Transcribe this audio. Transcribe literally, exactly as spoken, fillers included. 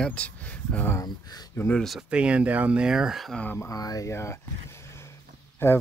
Um, you'll notice a fan down there. Um, I uh, have